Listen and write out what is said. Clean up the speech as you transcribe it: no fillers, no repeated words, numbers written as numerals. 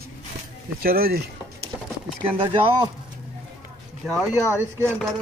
तो चलो जी, इसके अंदर जाओ, जाओ यार इसके अंदर।